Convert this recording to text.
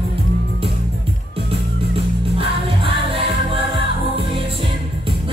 Ale, ale, waroh u ya chim.